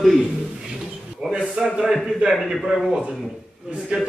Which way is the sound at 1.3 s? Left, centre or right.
Centre.